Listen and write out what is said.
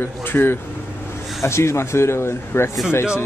True. I should use my Fudo and wreck your face.